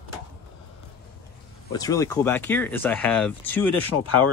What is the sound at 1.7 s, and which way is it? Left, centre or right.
Speech, centre.